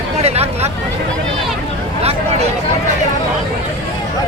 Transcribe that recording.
ಮಾಡಿ, lock lock ಮಾಡಿ, lock ಮಾಡಿ.